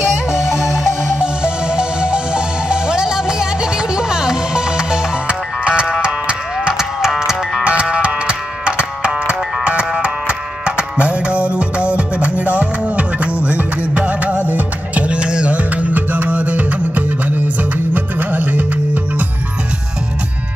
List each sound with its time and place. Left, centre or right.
1.1 s music: centre
7.6 s music: centre